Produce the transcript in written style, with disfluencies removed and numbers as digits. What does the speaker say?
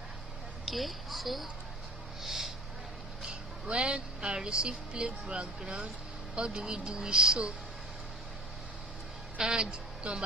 Okay, so when I receive play background, what do we do? We show. And number.